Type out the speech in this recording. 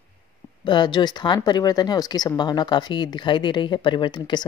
जो स्थान परिवर्तन है उसकी संभावना काफ़ी दिखाई दे रही है। परिवर्तन के।